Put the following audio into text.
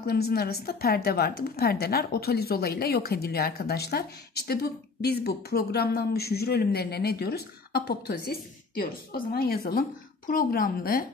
Kulaklarımızın arasında perde vardı. Bu perdeler otoliz olayıyla yok ediliyor arkadaşlar. İşte biz bu programlanmış hücre ölümlerine ne diyoruz? Apoptozis diyoruz. O zaman yazalım. Programlı.